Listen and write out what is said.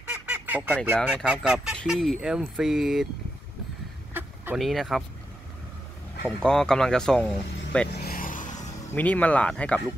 พบกันอีกแล้วนะครับกับ TM Feed วันนี้นะครับ ผมก็กำลังจะส่งเป็ด มินิมาลาดให้กับลูก